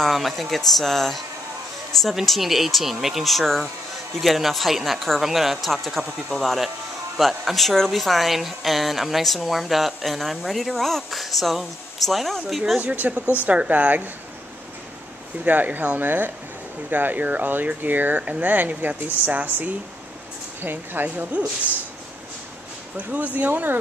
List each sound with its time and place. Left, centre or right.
0.0 s speech: centre
12.7 s speech: right
15.4 s speech: right
22.9 s speech: right